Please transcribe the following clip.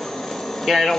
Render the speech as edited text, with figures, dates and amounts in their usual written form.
Again, I don't